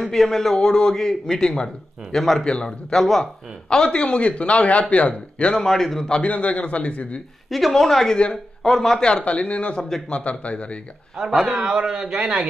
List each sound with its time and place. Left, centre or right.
0.0 s a man's voice: centre
0.7 s a man's voice: left; by 2.4 s centre
2.4 s a man's voice: centre
3.0 s speech: centre
3.7 s a man's voice: left
5.5 s a man's voice: centre
6.2 s speech: left
7.4 s a man's voice: centre
9.2 s speech: left
9.8 s a man's voice: centre
10.4 s speech: left
11.2 s a man's voice: centre